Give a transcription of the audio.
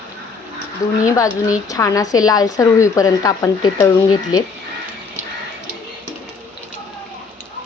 दोन्ही बाजूनी छान असे लालसर होईपर्यंत आपण ते तळून घेतलेत.